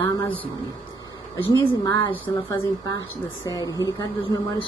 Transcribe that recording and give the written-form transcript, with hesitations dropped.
Amazônia. As minhas imagens, elas fazem parte da série Relicário das Memórias.